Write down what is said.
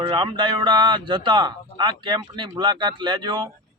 રામદેવરા જતા આ કેમ્પની મુલાકાત લેજો.